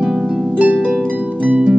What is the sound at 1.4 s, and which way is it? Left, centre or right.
Harp, right.